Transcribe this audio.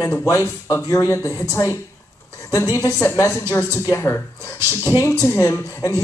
And the wife of Uriah the Hittite. Then David sent messengers to get her. She came to him, and he